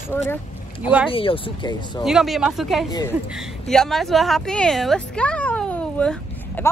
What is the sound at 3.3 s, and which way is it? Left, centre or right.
Speech, centre.